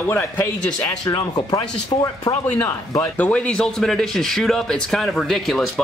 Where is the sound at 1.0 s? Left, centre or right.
Left.